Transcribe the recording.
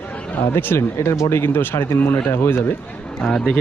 দেখছিলেন এটার বডি কিন্তু 3.5 মণ এটা হয়ে যাবে। দেখে।